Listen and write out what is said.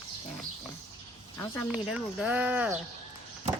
จ้ะจ้ะ เอาซ้ำนี่เด้อลูกเด้อ